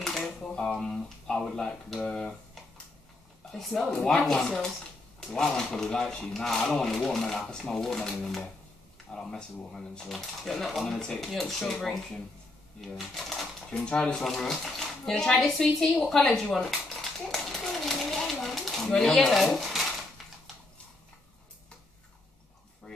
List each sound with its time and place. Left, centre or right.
0.0 s speech: centre
13.7 s speech: centre
14.1 s speech: centre
16.5 s a sound: centre